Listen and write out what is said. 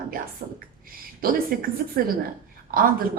Bir hastalık. Dolayısıyla kızlık zarını aldırmak.